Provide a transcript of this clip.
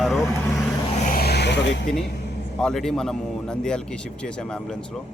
ఒక వ్యక్తిని ఆల్రెడీ మనము నంద్యాలకి షిఫ్ట్ చేసాము అంబులెన్స్లో.